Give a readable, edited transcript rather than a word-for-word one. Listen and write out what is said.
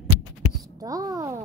Stop.